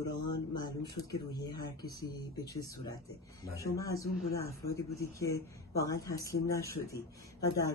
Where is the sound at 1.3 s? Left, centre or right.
Centre.